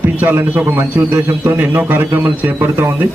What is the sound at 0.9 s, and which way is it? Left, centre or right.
A man's voice, right.